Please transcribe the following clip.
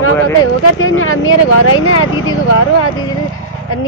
रगतै हो क्या त्यो नि, मेरो घर होइन, दिदीको घर हो। दिदीले।